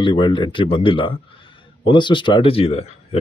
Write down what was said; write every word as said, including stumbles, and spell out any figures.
Wild entry ಬಂದಿಲ್ಲ. ಒಂದಷ್ಟು strategy ಇದೆ.